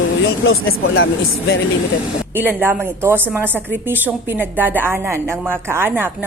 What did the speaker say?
Yung closeness po namin is very limited po. Ilan lamang ito sa mga sakripisyong pinagdadaanan ng mga kaanak ng